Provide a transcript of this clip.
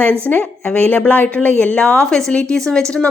സയൻസിന് available ആയിട്ടുള്ള എല്ലാ ഫെസിലിറ്റീസും വെച്ചിട്ട്.